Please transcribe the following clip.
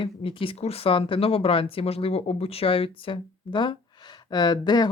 Якісь курсанти, новобранці, можливо, обучаються, да? Де